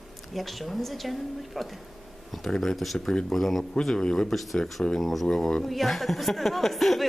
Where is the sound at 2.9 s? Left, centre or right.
Centre.